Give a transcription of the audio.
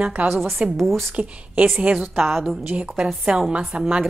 Caso você busque esse resultado de recuperação, massa magra.